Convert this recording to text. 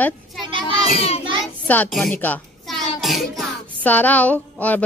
सातवां निकाह। सारा आओ और।